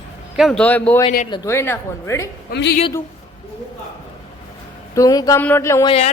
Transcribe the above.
કેમ ધોય બોવાય ને એટલે ધોઈ નાખવાનું. રેડી? સમજી ગયો તું? તું હું કામનો એટલે હું અહીંયા.